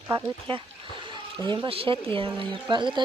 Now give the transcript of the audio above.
Pab wb thiab. Lawv yeej npaj siab tias lawv yuav pab wb tab.